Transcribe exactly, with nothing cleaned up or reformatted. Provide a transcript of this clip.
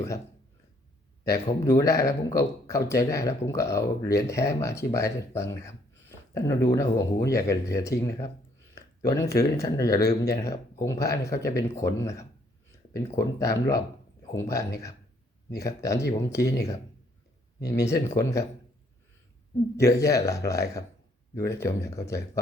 ครับ แต่ผมดูได้แล้วผมก็เข้าใจได้แล้วผมก็เอาเหรียญแท้มาอธิบายให้ท่านฟังนะครับ ท่านดูนะห่วงหูอย่าเสียทิ้งนะครับ ตัวหนังสือท่านอย่าลืมนะครับองค์พระนี่เขาจะเป็นขนนะครับ เป็นขนตามรอบองค์พระนี่ครับ นี่ครับตามที่ผมชี้นี่ครับ นี่มีเส้นขนครับ เยอะแยะหลากหลายครับ ดูแลชมอย่างเข้าใจ